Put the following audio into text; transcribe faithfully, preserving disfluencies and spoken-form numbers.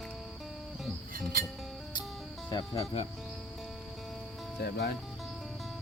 แซ่บแซ่บแซ่บ แซ่บไร